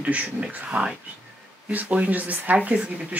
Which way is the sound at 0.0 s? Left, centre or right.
Right.